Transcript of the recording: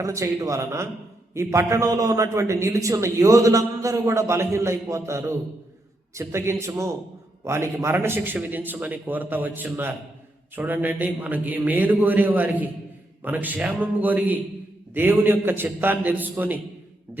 చేయటం వలన ఈ పట్టణంలో ఉన్నటువంటి నిలిచి ఉన్న యోధులందరూ కూడా బలహీనులైపోతారు. చిత్తగించము, వారికి మరణశిక్ష విధించమని కోరుతా వచ్చున్నారు. చూడండి, మనకి మేలు కోరే వారికి, మన క్షేమం కోరి దేవుని యొక్క చిత్తాన్ని తెలుసుకొని.